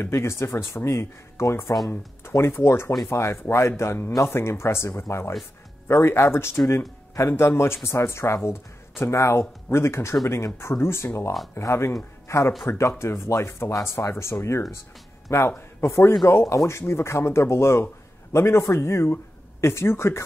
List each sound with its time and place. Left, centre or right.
0.0 s a man's voice: left